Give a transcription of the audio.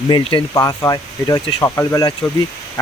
Mail train pass হয়। এটা হচ্ছে সকালবেলার ছবি।